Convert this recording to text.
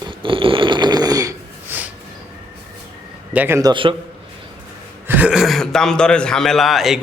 দেখেন দর্শক, দাম দরে ঝামেলা। এই।